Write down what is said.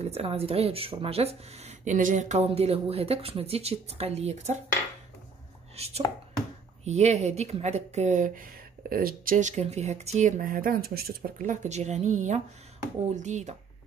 أنا غنزيد غير هاد جوج فرماجات لأن جاني القوام ديالها هو هذاك باش ما تزيدش تقال ليا أكثر. شفتوا هي هذيك مع داك الدجاج كان فيها كثير مع هذا، نتوما شفتوا تبارك الله كتجي غنية ولذيذه.